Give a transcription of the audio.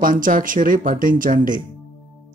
పంచాక్షరి పఠించండి.